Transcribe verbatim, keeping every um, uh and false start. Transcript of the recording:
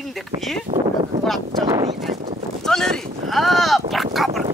देखबी तोरा चन्हरी आबि जेतौ। चन्हरी? हां, बड़का बड़का।